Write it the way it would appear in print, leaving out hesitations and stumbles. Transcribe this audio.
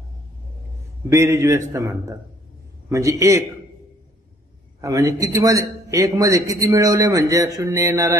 Berries व्यस्त म्हणतात. म्हणजे एक म्हणजे किती मध्ये, एक मध्ये किती मिळवले म्हणजे शून्य येणार.